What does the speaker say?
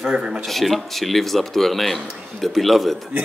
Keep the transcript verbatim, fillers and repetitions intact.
Very, very much She, she lives up to her name, the beloved.